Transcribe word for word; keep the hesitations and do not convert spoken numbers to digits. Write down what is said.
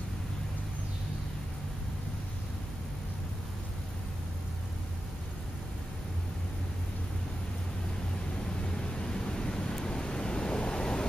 (no speech)